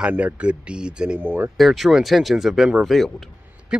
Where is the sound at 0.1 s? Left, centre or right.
Right.